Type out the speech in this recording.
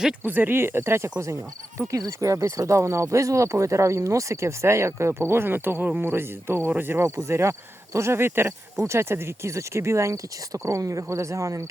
Лежить в пузирі третє козеня. Ту кізочку я швидко дав, вона облизувала, повитирав їм носики, все як положено, того розірвав пузиря, теж витер. Получається, дві кізочки біленькі, чистокровні, виходить з Ганенки.